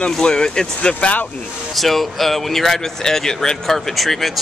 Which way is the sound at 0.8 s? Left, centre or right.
Left.